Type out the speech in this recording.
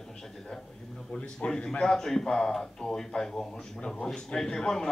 Τον εισαγγελέα. Ήμουν πολύ Πολιτικά το είπα εγώ όμως. Ήμουν πολύ Ναι, και εγώ ήμουν.